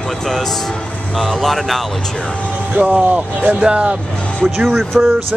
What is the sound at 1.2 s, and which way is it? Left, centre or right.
Speech, centre.